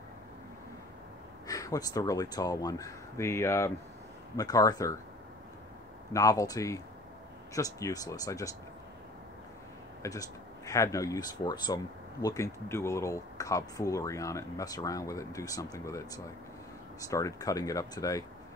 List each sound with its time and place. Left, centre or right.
1.5 s speech: centre
6.1 s speech: centre
10.0 s speech: centre